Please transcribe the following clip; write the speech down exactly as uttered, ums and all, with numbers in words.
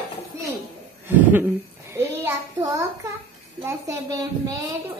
Sim. E a touca vai ser vermelho.